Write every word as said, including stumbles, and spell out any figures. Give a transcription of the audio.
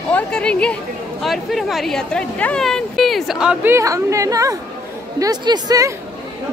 और करेंगे और फिर हमारी यात्रा डन। अभी हमने ना जस्ट इससे।